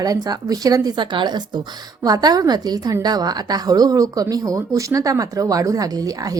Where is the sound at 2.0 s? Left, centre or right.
Right.